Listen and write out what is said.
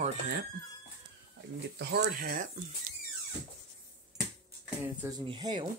Hard hat. I can get the hard hat. And if there's any hail.